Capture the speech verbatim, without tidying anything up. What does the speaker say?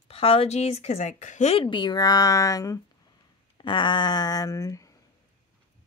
Apologies, because I could be wrong. Um,